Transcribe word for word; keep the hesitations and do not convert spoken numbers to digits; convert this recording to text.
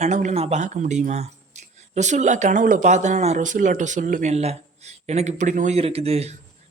கனவுல நான் பார்க்க முடியுமா? ரசூல்லா கனவுல பார்த்தேன்னா நான் ரசூல்லாட்ட சொல்லுவேன்ல, எனக்கு இப்படி நோய் இருக்குது.